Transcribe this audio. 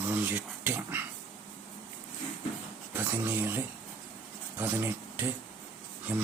8 17 18.